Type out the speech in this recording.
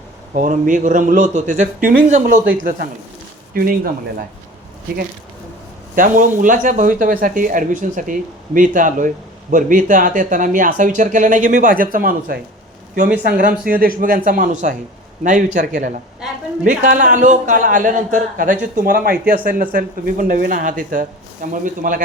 बाबा, मी रमलो होतो, त्याचं ट्युनिंग जमलं होतं, इथलं चांगलं ट्युनिंग जमलेलं आहे. ठीक आहे. त्यामुळं मुलाच्या भवितव्यासाठी ॲडमिशनसाठी मी इथं आलो आहे. बरं, मी इथं आत येताना मी असा विचार केला नाही की मी भाजपचा माणूस आहे किंवा मी संग्रामसिंह देशमुख यांचा माणूस आहे, नाही विचार केलेला. मी काल आलो. काल आल्यानंतर कदाचित तुम्हाला माहिती असेल नसेल, तुम्ही पण नवीन आहात इथं, त्यामुळे मी तुम्हाला काय.